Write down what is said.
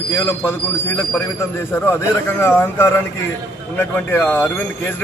కేవలం 11 సీట్లకు పరిమితం చేశారో అదే రకంగా అహంకారానికి ఉన్నటువంటి అరవింద్ కేజ్రీవాల్.